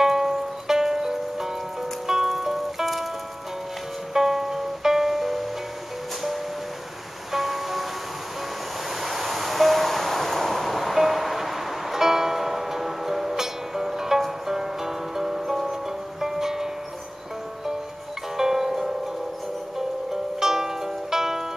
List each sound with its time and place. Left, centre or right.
0.0 s music: centre
4.1 s music: centre
7.3 s music: centre
9.0 s music: centre
18.4 s music: centre
20.3 s music: centre